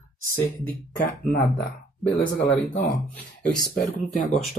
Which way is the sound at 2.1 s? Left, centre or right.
Left.